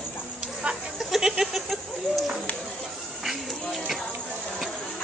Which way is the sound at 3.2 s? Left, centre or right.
Centre.